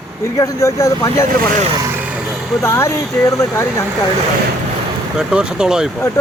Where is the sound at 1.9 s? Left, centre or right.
Centre.